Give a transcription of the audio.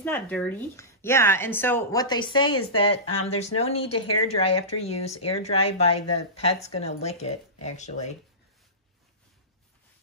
Not dirty. Yeah, and so what they say is that there's no need to hair dry after use. Air dry by the pet's gonna lick it, actually.